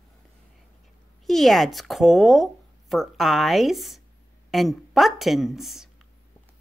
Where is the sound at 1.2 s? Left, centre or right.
Centre.